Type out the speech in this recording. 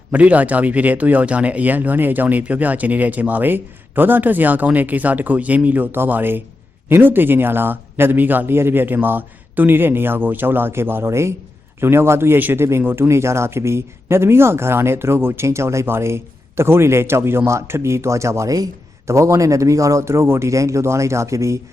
မတွေ့တာကြာပြီဖြစ်တဲ့သူ့ယောက်ျားနဲ့အရမ်းလွမ်းတဲ့အကြောင်းတွေပြောပြချင်နေတဲ့အချိန်မှာပဲဒေါသထွက်စရာကောင်းတဲ့ကိစ္စတစ်ခုရိပ်မိလို့သွားပါတယ်။နင်တို့သေချင်ကြလား။နတ်သမီးကလျှပ်တစ်ပြက်အတွင်းမှာသူနေတဲ့နေရာကိုရောက်လာခဲ့ပါတော့တယ်။လူနှစ်ယောက်ကသူ့ရဲ့ရွှေသစ်ပင်ကိုတူးနေကြတာဖြစ်ပြီးနတ်သမီးကဂါထာနဲ့သူတို့ကိုခြိမ်းခြောက်လိုက်ပါတယ်။သူခိုးတွေလည်းကြောက်ပြီးတော့မှထွက်ပြေးသွားကြပါတယ်။သဘောကောင်းတဲ့နတ်သမီးကတော့သူတို့ကိုဒီတိုင်းလွှတ်သွားလိုက်တာဖြစ်ပြီး။